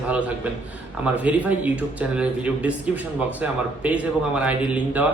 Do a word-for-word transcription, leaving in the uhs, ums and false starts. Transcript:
ভালো থাকবেন। আমার ভেরিফাইড ইউটিউব চ্যানেলের ভিডিও ডিসক্রিপশন বক্সে আমার পেজ এবং আমার আইডির লিঙ্ক দেওয়া।